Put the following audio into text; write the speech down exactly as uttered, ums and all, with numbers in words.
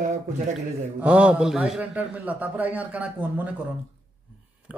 कुछ के लिए जाएगा। ହଁ, ବୋଲ। ବାଇକ୍ ରେଣ୍ଟେଡ ମିଲଲା। ତାପରେ ଆଜ୍ଞା ଆର୍ କାଣା କୁହନ୍ ମନେ କରନ୍।